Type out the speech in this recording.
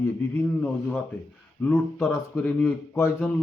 বিভিন্ন অজুহাতে লুটতরাজ করে নিয়ে ওই কয়জন।